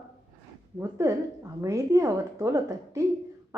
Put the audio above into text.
புத்தர் அமைதியாக அவர் தோலை தட்டி.